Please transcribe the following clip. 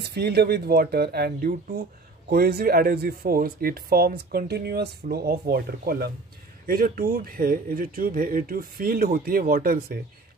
Filled with water and due to cohesive adhesive force it forms continuous flow of water column. ये जो tube है, ये tube field होती है water से।